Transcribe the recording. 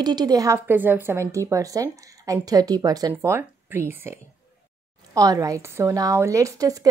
Liquidity they have preserved 70% and 30% for pre-sale. Alright, so now let's discuss